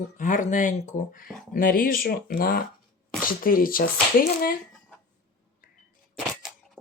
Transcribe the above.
Гарненьку наріжу на 4 частини.